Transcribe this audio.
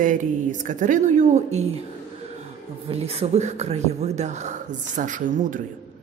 Серії з Катериною і в лісових краєвидах з Сашою Мудрою.